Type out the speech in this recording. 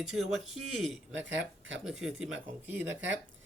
ชื่อว่าขี้นะครับครับนี่คือที่มาของขี้นะครับ